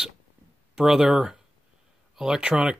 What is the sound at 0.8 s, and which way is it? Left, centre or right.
Speech, centre.